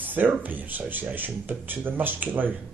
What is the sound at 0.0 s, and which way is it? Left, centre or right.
Speech, right.